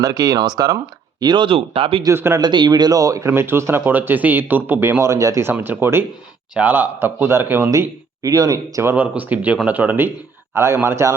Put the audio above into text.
అందరికీ నమస్కారం. ఈరోజు టాపిక్ చూసుకున్నట్లయితే ఈ వీడియోలో ఇక్కడ మీరు చూస్తున్న కోడి వచ్చేసి తూర్పు భీమవరం జాతికి సంబంధించిన కోడి. చాలా తక్కువ ధరకే ఉంది. వీడియోని చివరి వరకు స్కిప్ చేయకుండా చూడండి. అలాగే మన ఛానల్.